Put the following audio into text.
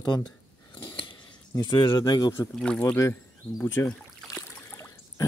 Dotąd nie czuję żadnego przepływu wody w bucie.